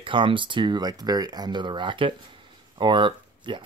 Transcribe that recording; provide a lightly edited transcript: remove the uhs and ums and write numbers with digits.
Comes to like the very end of the racket, or yeah,